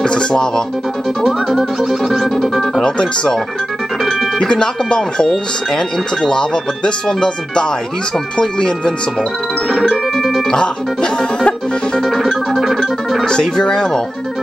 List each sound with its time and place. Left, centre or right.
0.0 s music: centre
1.2 s speech: centre
2.8 s speech: left
4.4 s speech: left
9.7 s music: centre
10.5 s speech: centre
12.0 s speech: centre
13.2 s speech: centre